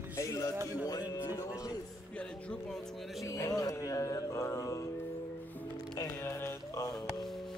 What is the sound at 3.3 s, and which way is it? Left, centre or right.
Speech, left.